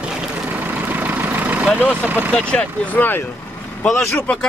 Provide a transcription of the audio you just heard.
Колеса подкачать, не знаю. Положу пока.